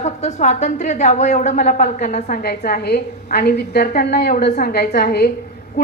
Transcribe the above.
फक्त स्वातंत्र्य द्यावं एवढं मला पालकांना सांगायचं आहे आणि विद्यार्थ्यांना एवढं सांगायचं आहे.